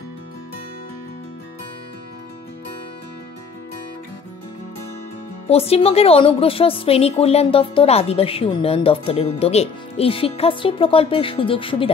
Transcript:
পশ্চিমবঙ্গের অনগ্রসর শ্রেণী কল্যাণ দপ্তর, আদিবাসী উন্নয়ন দপ্তরের উদ্যোগে এই শিক্ষাশ্রী প্রকল্পের সুযোগ সুবিধা।